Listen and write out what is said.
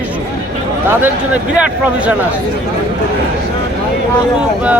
তাদের জন্য বিরাট প্রভিশন আছে।